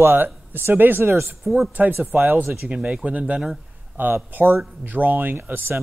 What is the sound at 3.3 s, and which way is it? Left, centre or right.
Speech, centre.